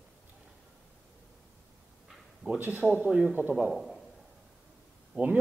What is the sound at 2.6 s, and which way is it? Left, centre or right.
Speech, right.